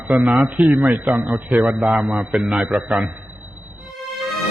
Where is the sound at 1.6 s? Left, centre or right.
Centre.